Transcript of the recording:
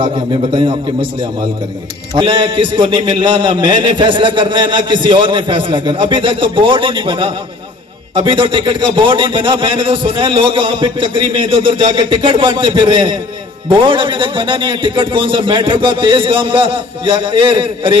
आके हमें बताएं, आपके मसले हम हल करेंगे। किसको नहीं मिलना, ना मैंने फैसला करना है ना किसी और ने फैसला करना। अभी तक तो बोर्ड ही नहीं बना, अभी तो टिकट का बोर्ड ही बना। मैंने तो सुना है लोग वहां पे चक्री में इधर उधर जाके टिकट बांटते फिर रहे हैं, बोर्ड अभी तक बना नहीं है। टिकट कौन सा, मेट्रो का, तेज गाम का या एयर।